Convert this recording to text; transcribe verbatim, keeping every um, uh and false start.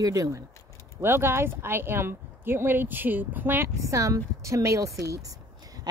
You're doing? Well, guys, I am getting ready to plant some tomato seeds.